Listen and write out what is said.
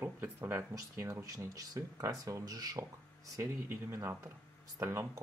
Представляет мужские наручные часы Casio G-Shock серии Illuminator в стальном.